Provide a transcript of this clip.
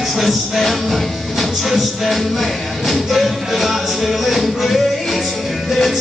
Twisting, twisting man. Everybody's feeling great. They're